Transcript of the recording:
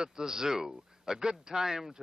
At the zoo, a good time to